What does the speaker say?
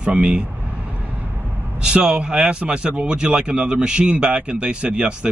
From me. So I asked them, I said, well, would you like another machine back? And they said yes, they